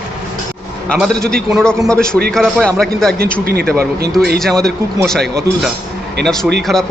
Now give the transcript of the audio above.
আমাদের যদি কোনো রকমভাবে শরীর খারাপ হয় আমরা কিন্তু একদিন ছুটি নিতে পারবো, কিন্তু এই যে আমাদের কুক মশাই অতুলদা, এনার শরীর খারাপ।